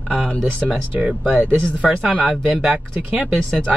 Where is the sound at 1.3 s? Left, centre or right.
Right.